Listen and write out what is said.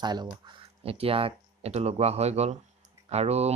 চাই ল'ব। এতিয়া এইটো লগোৱা হৈ গ'ল। আৰু।